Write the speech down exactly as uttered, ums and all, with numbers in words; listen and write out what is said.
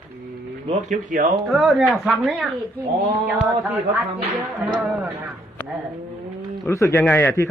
รั้วเขียว เออเนี่ยฝั่งเนี้ย ที่ที่มีจอโทรทัศน์เยอะ เออนะ ๆเออ รู้สึกยังไงอ่ะที่